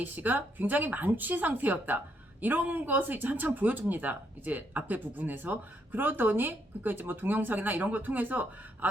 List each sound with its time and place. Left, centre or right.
0.0 s speech: right